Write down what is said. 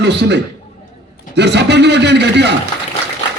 వస్తున్నాయి. జర సపోర్ట్లు కొట్టండి గట్టిగా.